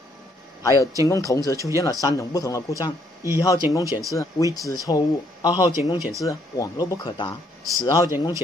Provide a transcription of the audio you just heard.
还有监控同时出现了3种不同的故障：1号监控显示未知错误，2号监控显示网络不可达，10号监控显。